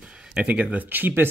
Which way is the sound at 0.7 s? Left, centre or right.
Right.